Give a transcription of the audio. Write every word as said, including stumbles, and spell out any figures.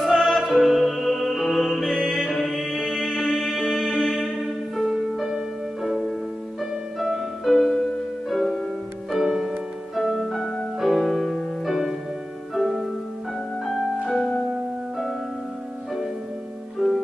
Et humilis.